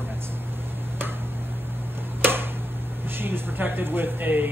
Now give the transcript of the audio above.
Machine is protected with a